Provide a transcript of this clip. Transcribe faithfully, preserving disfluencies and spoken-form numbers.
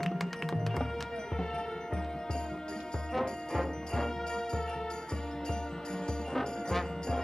(no speech)